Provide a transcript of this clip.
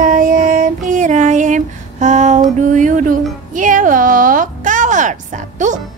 I am, here I am, how do you do? Yellow color. 1,